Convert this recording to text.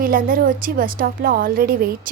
వీళ్ళందరూ వచ్చి bus స్టాప్లో already wait.